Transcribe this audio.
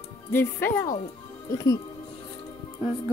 They fell out. Let's go.